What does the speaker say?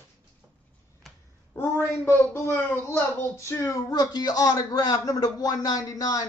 Rainbow Blue, level 2, rookie autograph, number to 199.